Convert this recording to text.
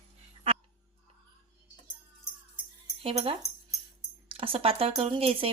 हे बघा, असं पातळ करून घ्यायचं आहे.